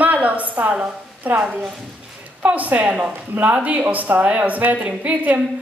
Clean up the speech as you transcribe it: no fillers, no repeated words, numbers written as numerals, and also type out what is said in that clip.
Malo ostalo, pravijo. Pa vseeno, mladi ostajajo z vedrim petjem.